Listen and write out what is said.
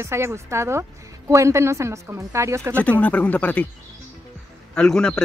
Les haya gustado. Cuéntenos en los comentarios qué es lo que... Yo tengo una pregunta para ti. ¿Alguna